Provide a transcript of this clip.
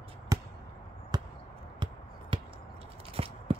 (no speech)